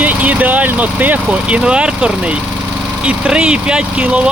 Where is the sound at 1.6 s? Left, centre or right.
Centre.